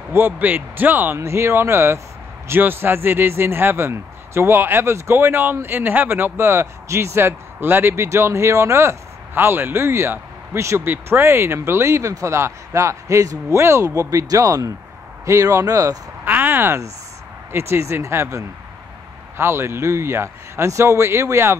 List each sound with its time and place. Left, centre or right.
0.1 s speech: right
1.1 s a man's voice: right
16.3 s speech: right